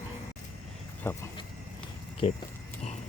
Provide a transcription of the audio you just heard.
ครับ เก็บ